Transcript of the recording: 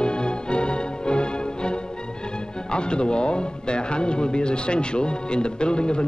After the war, their hands will be as essential in the building of a